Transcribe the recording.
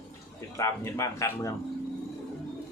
ติดตามเหตุบ้านการเมือง